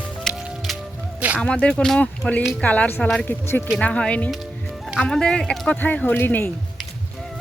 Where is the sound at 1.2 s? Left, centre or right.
Right.